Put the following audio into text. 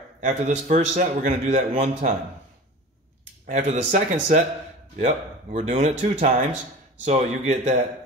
After this first set, we're going to do that one time. After the second set, yep, we're doing it two times. So you get that.